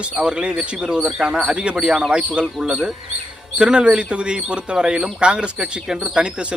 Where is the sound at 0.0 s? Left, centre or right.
Right.